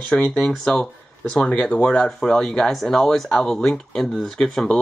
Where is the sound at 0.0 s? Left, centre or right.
Centre.